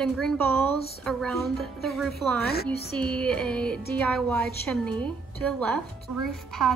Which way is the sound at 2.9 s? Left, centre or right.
Centre.